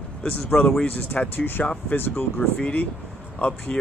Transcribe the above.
This is Brother Wease's tattoo shop, Physical Graffiti, up here.